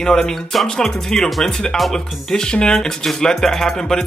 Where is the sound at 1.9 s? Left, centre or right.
Centre.